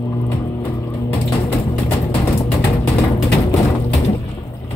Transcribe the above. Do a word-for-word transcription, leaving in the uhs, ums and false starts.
(no speech)